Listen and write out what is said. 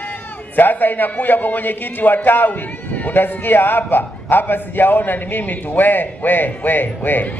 Sasa inakuja kwa mwenyekiti wa tawi, utasikia hapa hapa sijaona, ni mimi tu, we we we we.